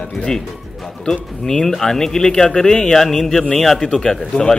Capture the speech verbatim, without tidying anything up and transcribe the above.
जी, तो नींद आने के लिए क्या करें या नींद जब नहीं आती तो क्या करें? सवाल।